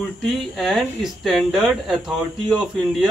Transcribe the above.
Security and Standard Authority of India.